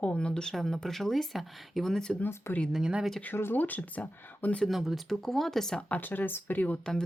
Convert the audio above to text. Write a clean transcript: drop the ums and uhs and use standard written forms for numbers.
Духовно, душевно прижилися, і вони все одно споріднені. Навіть якщо розлучаться, вони все одно будуть спілкуватися, а через період там.